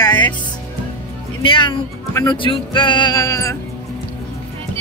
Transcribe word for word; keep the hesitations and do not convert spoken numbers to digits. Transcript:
Guys, ini yang menuju ke.